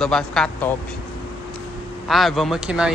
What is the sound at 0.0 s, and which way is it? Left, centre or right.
Speech, centre.